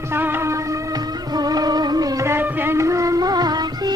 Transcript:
तान। ओ मेरा चन्नू माही।